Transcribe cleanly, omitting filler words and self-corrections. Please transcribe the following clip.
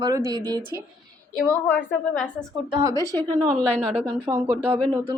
দিয়ে দিয়েছি। ইমো হোয়াটসঅ্যাপে মেসেজ করতে হবে, সেখানে online order confirm করতে হবে। নতুন।